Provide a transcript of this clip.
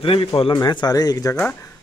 जितने भी कॉलम हैं सारे एक जगह।